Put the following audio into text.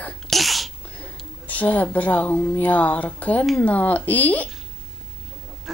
Przebrał miarkę, no i...